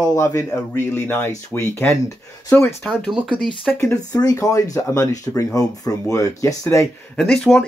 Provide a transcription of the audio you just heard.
All having a really nice weekend. So it's time to look at the second of three coins that I managed to bring home from work yesterday, and this one